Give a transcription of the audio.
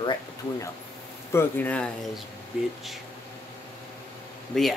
Right between the fucking eyes, bitch. But yeah.